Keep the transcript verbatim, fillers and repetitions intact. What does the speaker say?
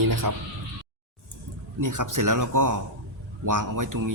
นี้นะครับ นี่ครับเสร็จแล้วเราก็ วางเอาไว้ตรงนี้